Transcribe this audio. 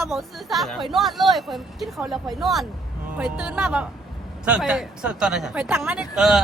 บอกซื่อซะข่อยนอนเลยข่อยกินข้าวแล้วข่อยนอนข่อยตื่นมาแบบ เซิร์งตอนไหน ข่อยตั้งมาใน เออ.